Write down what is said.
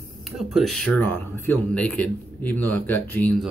I'll put a shirt on. I feel naked, even though I've got jeans on.